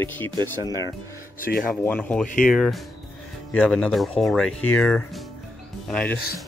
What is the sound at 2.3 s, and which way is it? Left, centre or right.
Speech, left.